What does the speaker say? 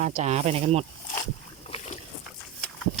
จ๋าไปไหนกันหมด